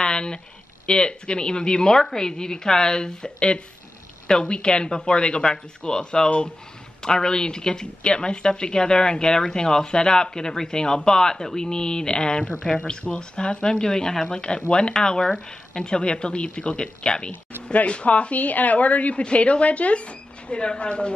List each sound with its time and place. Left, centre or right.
0.0 s a sound: left
0.8 s a woman's voice: left
17.8 s a woman's voice: left